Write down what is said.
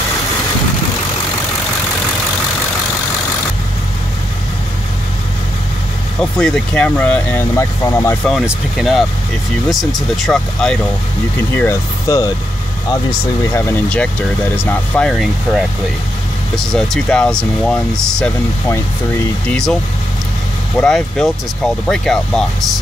Hopefully the camera and the microphone on my phone is picking up. If you listen to the truck idle, you can hear a thud. Obviously we have an injector that is not firing correctly. This is a 2001 7.3 diesel. What I've built is called a breakout box.